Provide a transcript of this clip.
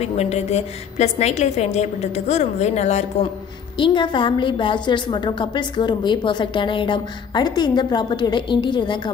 பண்ணுறது plus night life enjoy பண்ணுறதுக்கு ரொம்பவே நல்லாயிருக்கும். இங்கே ஃபேமிலி, பேச்சுலர்ஸ் மற்றும் கப்பிள்ஸ்க்கு ரொம்பவே பர்ஃபெக்டான இடம். அடுத்து இந்த ப்ராப்பர்ட்டியோட இன்டீரியர் தான்.